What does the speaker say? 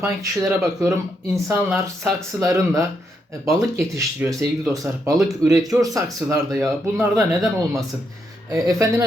Yapan kişilere bakıyorum. İnsanlar saksılarında balık yetiştiriyor sevgili dostlar. Balık üretiyor saksılarda ya. Bunlar da neden olmasın? Efendime.